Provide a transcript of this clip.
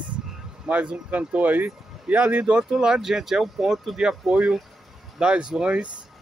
Mais um cantor aí. E ali do outro lado, gente, é o ponto de apoio das vans.